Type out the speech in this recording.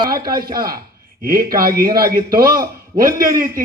ಆಕಾಶ ಏಕಾಗಿ ಏನಾಗಿತ್ತು? ಒಂದೇ ರೀತಿ.